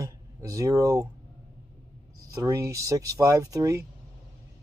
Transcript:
03653.